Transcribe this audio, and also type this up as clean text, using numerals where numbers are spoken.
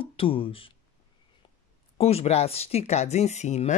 Altos, com os braços esticados em cima.